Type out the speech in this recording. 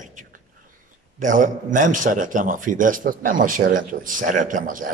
De ha nem szeretem a Fideszt, az nem azt jelenti, hogy szeretem az